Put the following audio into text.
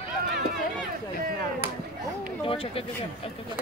Go, go, go, go, go, go.